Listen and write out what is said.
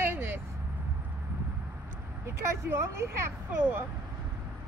This because you only have four.